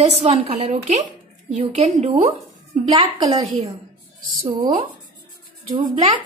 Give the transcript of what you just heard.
This one color, okay? You can do black color here. So do black.